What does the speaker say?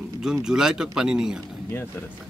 जून जुलाई तक पानी नहीं आता है। नहीं आता है सर।